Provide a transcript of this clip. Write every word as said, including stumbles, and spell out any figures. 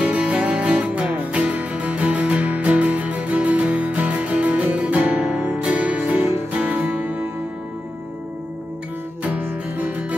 If I'm wrong, then won't you see Jesus?